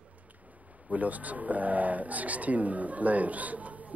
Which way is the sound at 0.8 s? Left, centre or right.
Right.